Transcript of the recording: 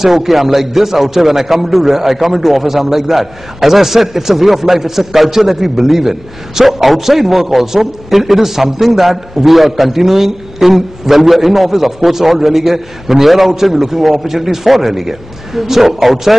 Say, okay, I'm like this outside. When I come into office, I'm like that. As I said, it's a way of life. It's a culture that we believe in. So outside work also, it is something that we are continuing in. While we are in office, of course, all Religare. When we are outside, we're looking for opportunities for Religare. So outside.